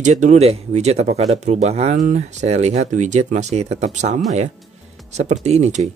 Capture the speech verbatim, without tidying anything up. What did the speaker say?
Widget dulu deh, widget apakah ada perubahan? Saya lihat widget masih tetap sama ya. Seperti ini cuy.